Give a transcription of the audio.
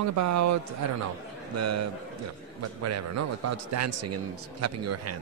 About, I don't know, whatever, no? About dancing and clapping your hands.